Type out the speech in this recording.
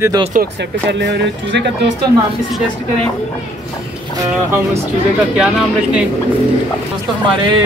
दोस्तों एक्सेप्ट कर लें। और चूज़े का दोस्तों नाम भी सजेस्ट करें, हम उस चूज़े का क्या नाम रखें। दोस्तों हमारे।